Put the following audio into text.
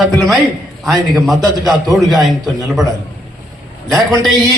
సభ్యులమై ఆయనకి మద్దతుగా తోడుగా ఆయనతో నిలబడాలి. లేకుంటే ఈ